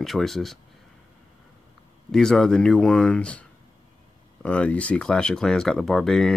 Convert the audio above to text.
Choices. These are the new ones. You see Clash of Clans got the Barbarian.